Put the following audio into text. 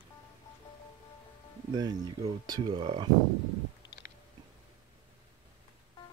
Then you go to